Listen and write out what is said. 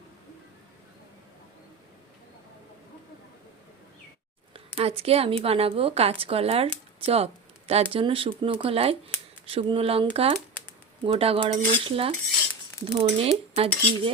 আজকে আমি বানাবো কাঁচকলার চপ। তার জন্য শুকনো খোলায় শুকনো লঙ্কা, গোটা গরম মশলা, ধনে আর জিরে।